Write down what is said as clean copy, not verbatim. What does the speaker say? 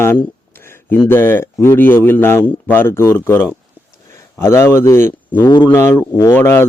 இந்த வீடியோவில் நாம் பார்க்க இருக்கிறோம். அதாவது 100 நாள் ஓடாத.